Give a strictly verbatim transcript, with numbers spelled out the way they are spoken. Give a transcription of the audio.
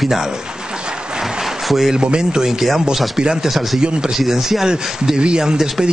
Final. Fue el momento en que ambos aspirantes al sillón presidencial debían despedir.